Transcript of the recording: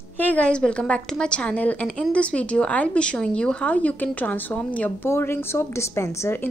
Hey guys, welcome back to my channel, and in this video I'll be showing you how you can transform your boring soap dispenser